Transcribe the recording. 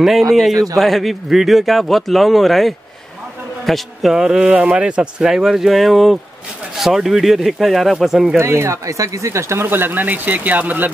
नहीं नहीं अयूब भाई, अभी वीडियो क्या बहुत लॉन्ग हो रहा है और हमारे सब्सक्राइबर जो हैं वो शॉर्ट वीडियो देखना ज़्यादा पसंद कर रहे हैं। आप ऐसा किसी कस्टमर को लगना नहीं चाहिए कि आप मतलब।